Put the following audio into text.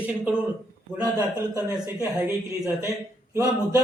कडून गुन्हा दाखल करण्यासाठी हयगय केली जाते किंवा मुद्दा.